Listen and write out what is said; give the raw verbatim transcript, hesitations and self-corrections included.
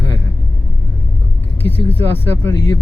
হ্যাঁ হ্যাঁ, কিছু কিছু আছে আপনার ইয়ে।